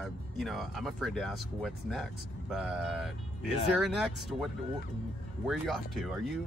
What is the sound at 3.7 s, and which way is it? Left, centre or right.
Speech, centre.